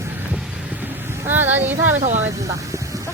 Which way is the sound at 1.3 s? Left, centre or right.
Right.